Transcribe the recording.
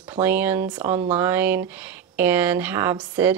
Plans online and have Sid